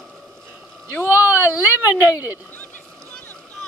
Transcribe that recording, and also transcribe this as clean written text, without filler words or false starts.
You are eliminated.